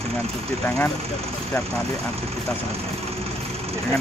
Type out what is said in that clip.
Dengan cuci tangan setiap kali aktivitas selesai. Dengan